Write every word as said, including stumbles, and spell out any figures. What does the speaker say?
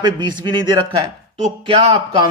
पे बीस भी नहीं दे रखा है, तो क्या आपका।